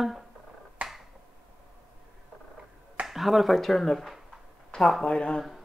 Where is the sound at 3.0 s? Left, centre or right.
Centre.